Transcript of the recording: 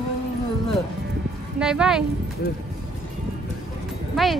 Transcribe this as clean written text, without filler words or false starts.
Dai, bye. Bye.